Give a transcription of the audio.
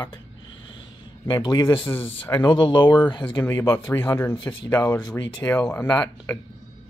And I believe this is, I know the lower is going to be about $350 retail. I'm not a